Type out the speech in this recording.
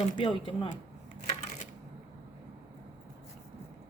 ติมเปรี้ยวอีกจักหน่อย